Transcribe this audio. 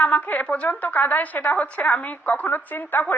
আমাকে এ পর্যন্ত কাঁদায় সেটা হচ্ছে আমি কখনো চিন্তা করে।